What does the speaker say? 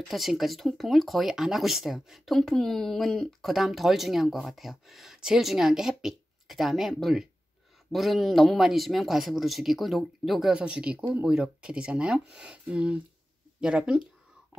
지금까지 통풍을 거의 안 하고 있어요. 통풍은 그 다음 덜 중요한 것 같아요. 제일 중요한 게 햇빛, 그 다음에 물. 물은 너무 많이 주면 과습으로 죽이고 녹여서 죽이고 뭐 이렇게 되잖아요. 여러분.